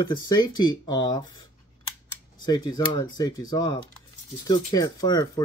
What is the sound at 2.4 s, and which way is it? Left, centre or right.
Speech, centre.